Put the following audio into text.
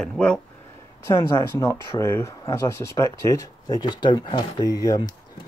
Well, turns out it's not true, as I suspected. They just don't have the